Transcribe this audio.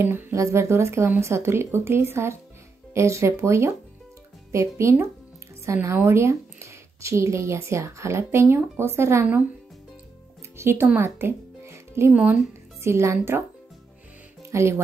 Bueno, las verduras que vamos a utilizar es repollo, pepino, zanahoria, chile ya sea jalapeño o serrano, jitomate, limón, cilantro, al igual.